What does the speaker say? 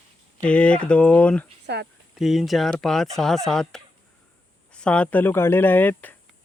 एक, दोन, 7. 3, 4, 5, 6, 7. 7 तलू काढलेले आहेत.